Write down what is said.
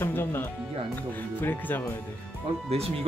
점점 나. 이게 아닌가 본데. 브레이크 잡아야 돼. 아, 내심 이거.